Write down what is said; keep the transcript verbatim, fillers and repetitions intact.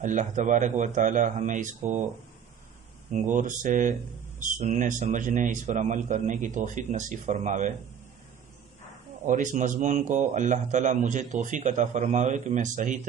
अल्लाह तबारक व तआला हमें इसको गौर से सुनने, समझने, इस पर अमल करने की तौफ़ीक़ नसीब फरमावे और इस मज़मून को अल्लाह ताला मुझे तौफ़ीक़ अता फरमावे कि मैं सही।